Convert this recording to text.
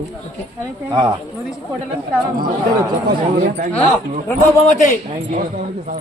రెండో బహుమతి.